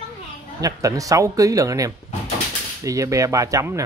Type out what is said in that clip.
Nhắc tỉnh 6 kg lần anh em. Đi dây be 3 chấm nè.